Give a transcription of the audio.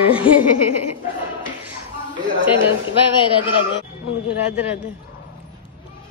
चलो, bye bye, Radhe Radhe, Radhe Radhe.